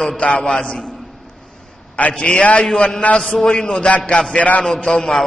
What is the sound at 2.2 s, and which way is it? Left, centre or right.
Speech, left.